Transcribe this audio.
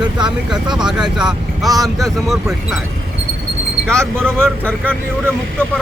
खर्च आम्ही कसा भागायचा हा आमच्यासमोर प्रश्न आहे. त्याचबरोबर सरकारने एवढे मुक्त.